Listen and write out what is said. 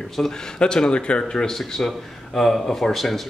So that's another characteristic of our sensor.